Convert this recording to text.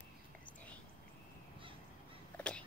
Okay.